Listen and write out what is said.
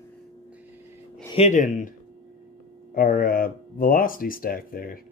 Hidden our velocity stack there.